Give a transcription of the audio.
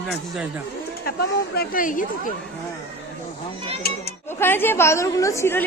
ওখানে যে বাদরগুলো ছিল।